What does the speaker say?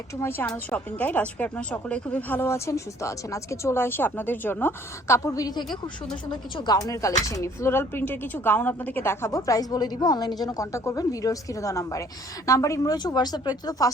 To my channel Shopping Guide. আজকে আপনারা সকলেই খুবই ভালো আছেন, সুস্থ আছেন। আজকে চলে আসি আপনাদের জন্য কাপড় বিডি থেকে খুব সুন্দর সুন্দর কিছু গাউনের কালেকশন নিয়ে। ফ্লোরাল প্রিন্টের কিছু গাউন আপনাদেরকে দেখাবো, প্রাইস বলে দিব। অনলাইনের জন্য কন্ট্যাক্ট করবেন ভিডিওর স্ক্রিনে দেওয়া নাম্বারে। নাম্বার রয়েছে, হোয়াটসঅ্যাপ রয়েছে। তো।